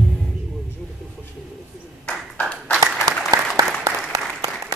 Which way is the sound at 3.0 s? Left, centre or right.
Right.